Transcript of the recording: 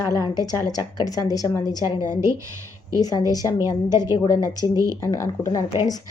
చాలా అంటే చాలా చక్కటి సందేశం అందించారండి. ఈ సందేశం మీ అందరికీ కూడా నచ్చింది అని అనుకుంటున్నాను ఫ్రెండ్స్.